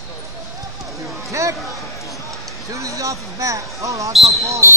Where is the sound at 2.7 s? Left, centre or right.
Right.